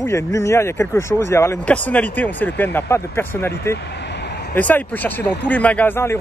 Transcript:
Il y a une lumière, il y a quelque chose, il y a une personnalité. On sait le PN n'a pas de personnalité. Et ça, il peut chercher dans tous les magasins, les